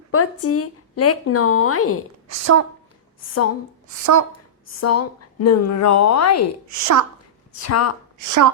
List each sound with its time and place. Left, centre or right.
0.1 s speech: left
2.2 s a woman's voice: right
3.2 s a woman's voice: left
3.8 s speech: right
4.3 s speech: left
6.7 s a woman's voice: right
7.6 s a woman's voice: left
8.2 s speech: right